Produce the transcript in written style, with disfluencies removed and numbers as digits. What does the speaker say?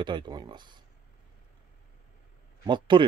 たいと思います。待っとれ。